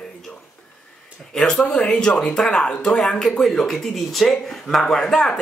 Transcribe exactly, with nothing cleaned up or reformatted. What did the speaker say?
Religioni. E lo storico delle religioni, tra l'altro, è anche quello che ti dice: ma guardate